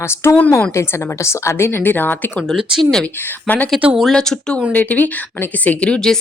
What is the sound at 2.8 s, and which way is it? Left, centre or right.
Speech, centre.